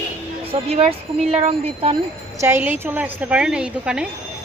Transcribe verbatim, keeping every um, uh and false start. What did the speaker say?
So viewers, Comilla রং বিতান চাইলেই চলে আসতে পারেন এই দোকানে।